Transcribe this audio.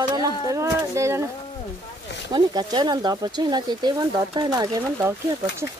Đây nè, đây nè. Món này cả chơi nó đỏ vào chơi nó chỉ tí món đỏ tay nó chỉ món đỏ kia vào chơi.